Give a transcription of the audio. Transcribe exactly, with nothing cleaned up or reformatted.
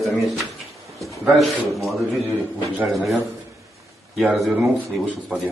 Месте. Дальше молодые люди убежали наверх. Я развернулся и вышел с подъезда.